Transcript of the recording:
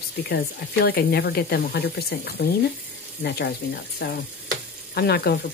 Because I feel like I never get them 100% clean, and that drives me nuts. So I'm not going for